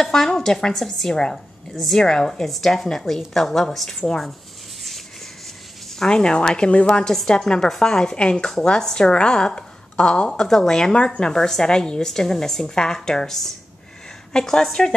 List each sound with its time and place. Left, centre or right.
0.0 s a woman's voice: centre
4.0 s a woman's voice: centre
5.9 s a woman's voice: centre